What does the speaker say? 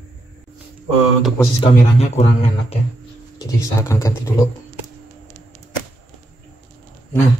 Untuk posisi kameranya kurang enak ya, jadi saya akan ganti dulu. Nah,